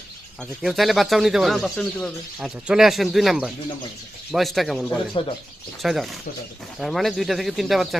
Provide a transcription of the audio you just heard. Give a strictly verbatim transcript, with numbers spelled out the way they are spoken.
আচ্ছা, কেউ চাইলে বাচ্চাও নিতে পারবে। হ্যাঁ, বাচ্চা নিতে পারবে। আচ্ছা, চলে আসেন দুই নাম্বার। দুই নাম্বার। বয়সটা কেমন বলেন? ছয় দাঁত। ছয় দাঁত। ছয় দাঁত। তার মানে দুইটা থেকে তিনটা বাচ্চা।